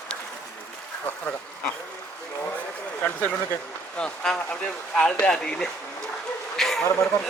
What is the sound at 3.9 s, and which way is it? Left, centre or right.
Speech, centre.